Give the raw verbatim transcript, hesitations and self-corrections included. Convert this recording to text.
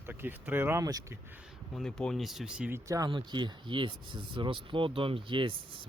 Таких три рамочки. Вони повністю всі відтягнуті. Є з розплодом, є з